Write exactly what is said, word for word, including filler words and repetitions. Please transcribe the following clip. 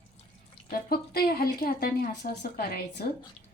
तर फक्त हे हलक्या हाताने असं असं करायचं.